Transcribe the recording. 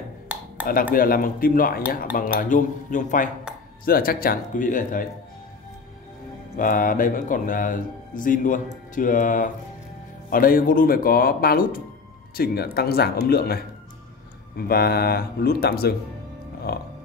Đặc biệt là làm bằng kim loại nhé, bằng nhôm phay, rất là chắc chắn, quý vị có thể thấy. Và đây vẫn còn zin luôn, chưa. Ở đây volume này có 3 nút chỉnh tăng giảm âm lượng này và nút tạm dừng. Đó.